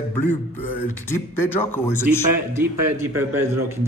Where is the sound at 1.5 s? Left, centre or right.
Centre.